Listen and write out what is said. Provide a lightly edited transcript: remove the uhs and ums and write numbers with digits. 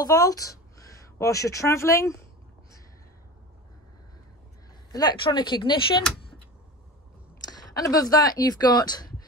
Vault whilst you're travelling. Electronic ignition. And above that you've got